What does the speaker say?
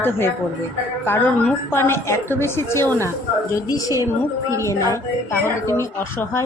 হয়ে পড়বে। কারোর মুখ পানে এত বেশি চেও না, যদি সে মুখ ফিরিয়ে নেয় তাহলে তুমি অসহায়।